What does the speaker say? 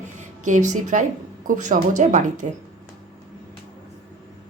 KFC fry খুব সহজে বাড়িতে।